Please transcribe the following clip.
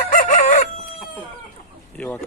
E eu